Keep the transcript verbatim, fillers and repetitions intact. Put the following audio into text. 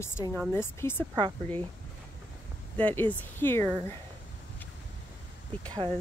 On this piece of property that is here because